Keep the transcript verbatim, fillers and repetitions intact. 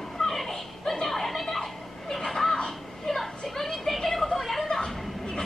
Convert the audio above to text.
アルミ、無茶はやめて。ミカサ、今自分にできることをやるんだ。ミカ。